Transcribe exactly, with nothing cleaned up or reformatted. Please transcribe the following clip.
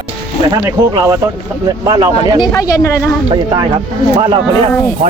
แต่ถ้าในโคกเราอะต้นบ้านเราเขาเรียก อันนี้ข้าวเย็นอะไรนะคะ ข้าวเย็นใต้ครับ บ้านเราเขาเรียกคอ